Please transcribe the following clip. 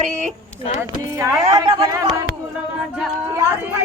सेजिया पे खेले फुलवा झारी।